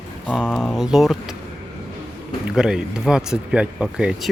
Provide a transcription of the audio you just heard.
Лорд Грей 25 пакетів.